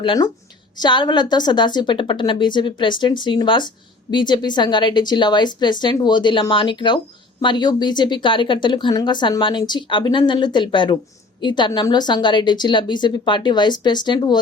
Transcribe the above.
లను శాల్వలతో సదాశివపేట పట్టణ BJP president Srinivas, BJP Sangareddy జిల్లా వైస్ ప్రెసిడెంట్ ఓదెల మాణిక్రావు మరియు బీజేపీ కార్యకర్తలు ఘనంగా సన్మానించి అభినందనలు తెలిపారు. ఈ తరుణంలో సంగారెడ్డి జిల్లా BJP party vice president.